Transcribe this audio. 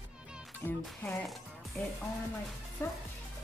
And pat it on like so.